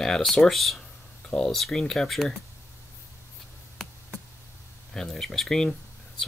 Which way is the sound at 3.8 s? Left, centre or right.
Centre.